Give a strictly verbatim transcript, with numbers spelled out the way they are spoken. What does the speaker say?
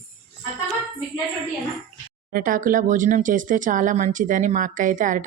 అత్తమ్మ, మీ ప్లేట్ వడ్డీనా? అరిటాకుల భోజనం చేస్తే చాలా మంచిదని మా అక్క అయితే అరిటాకు.